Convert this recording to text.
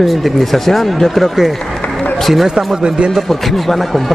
Una indemnización, yo creo que si no estamos vendiendo, ¿por qué nos van a comprar?